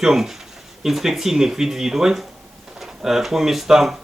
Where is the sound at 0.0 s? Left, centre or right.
Centre.